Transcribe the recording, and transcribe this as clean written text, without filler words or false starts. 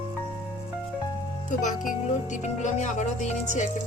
তো বাকিগুলো টিফিনগুলো আমি আবারও দিয়ে নিচ্ছি এক।